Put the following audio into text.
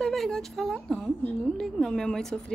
Tenho vergonha de falar, não. Não ligo, não. Minha mãe sofria.